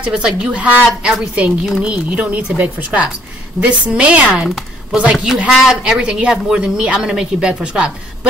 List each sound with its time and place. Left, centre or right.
0.0 s speech: centre
0.8 s a woman's voice: centre
1.3 s speech: centre